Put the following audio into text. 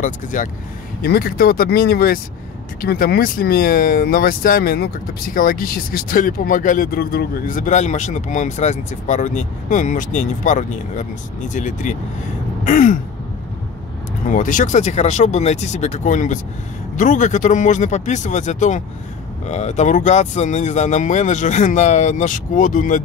Брать Кодиак. И мы как-то вот, обмениваясь какими-то мыслями, новостями, ну, как-то психологически, что ли, помогали друг другу. И забирали машину, по-моему, с разницей в пару дней. Ну, может, не в пару дней, наверное, недели три. Вот. Еще, кстати, хорошо бы найти себе какого-нибудь друга, которому можно пописывать о том, там, ругаться, на, не знаю, на менеджера, на Шкоду, на